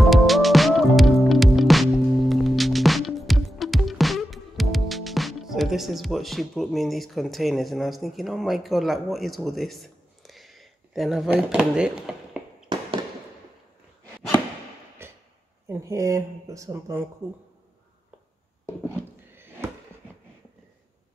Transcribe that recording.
So this is what she brought me in these containers, and I was thinking, oh my god, like what is all this? Then I've opened it. In here, I've got some banku.